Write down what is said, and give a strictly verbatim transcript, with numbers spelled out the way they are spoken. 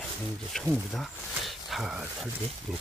이제 손으로 다 살살 이제.